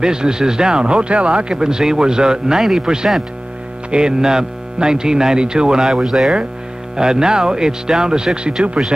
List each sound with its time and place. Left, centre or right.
0.0 s speech: centre
5.9 s speech: centre